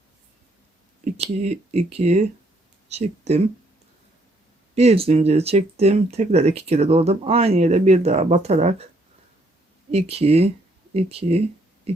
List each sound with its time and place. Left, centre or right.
1.0 s speech: right
4.7 s speech: right
9.9 s speech: right
11.9 s owl: right